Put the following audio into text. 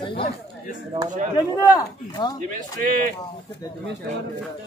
Chemistry.